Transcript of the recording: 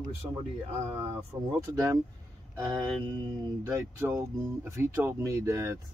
With somebody from Rotterdam, and he told me that.